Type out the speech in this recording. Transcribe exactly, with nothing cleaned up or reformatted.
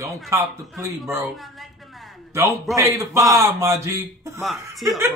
Don't cop the plea, bro. Don't bro, pay the fine, my G. My, T up, bro.